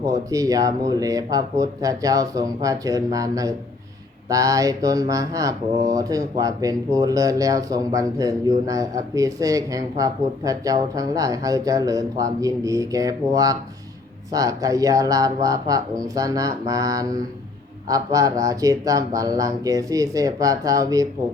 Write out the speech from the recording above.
โพธิยามูเล พระพุทธเจ้าทรงเผชิญมารใต้ต้นมหาโพธิ์ ถึงความเป็นผู้เลิศแล้ว ทรงบันเทิงอยู่ในอภิเษกแห่งพระพุทธเจ้าทั้งหลาย หื้อเจริญความยินดีแก่พวกศากยราชว่าพระองค์ชนะมาร อปราชิตบัลลังเก สีเส ปฐวิปุ